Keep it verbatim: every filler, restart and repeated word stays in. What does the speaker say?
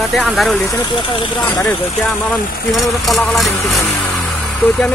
তাতে আন্ধাৰ হ'ল, সেইখিনি পুৰা পুৰা আন্ধাৰে হৈ গ'ল। এতিয়া আমাৰ আমাৰ মিস্ত্ৰীখনে ক'লা ক'লা দেখিছে। তো এতিয়া আমি।